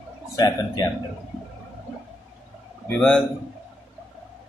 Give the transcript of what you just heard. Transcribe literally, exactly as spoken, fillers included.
Second chapter. Viewers.